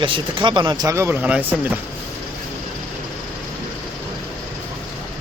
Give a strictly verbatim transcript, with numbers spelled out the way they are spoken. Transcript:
시트 커버는 작업을 하나 했습니다.